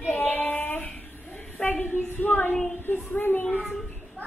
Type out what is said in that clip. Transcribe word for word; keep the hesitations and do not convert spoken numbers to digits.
There. Ready, he's running, he's swimming.